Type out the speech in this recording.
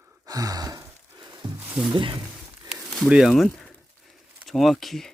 그런데 물의 양은 정확히.